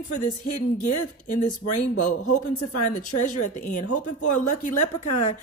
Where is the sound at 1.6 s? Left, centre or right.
Left.